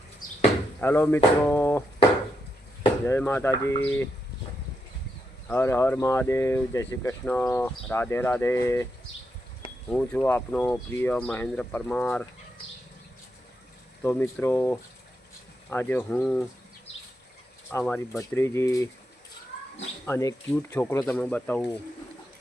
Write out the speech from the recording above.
Hello મિત્રો, જય માતાજી, હર હર મહાદેવ, જય શ્રી કૃષ્ણ, રાધે રાધે. હું છું આપનો પ્રિય મહેન્દ્ર પરમાર. તો મિત્રો, આજે હું આ મારી ભત્રીજી અને ક્યુટ છોકરો તમે બતાવું.